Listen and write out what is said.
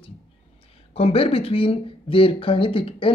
Compare between their kinetic.